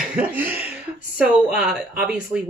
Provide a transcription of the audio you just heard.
So obviously